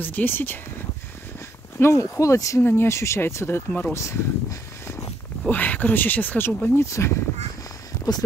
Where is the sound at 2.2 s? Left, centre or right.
Left.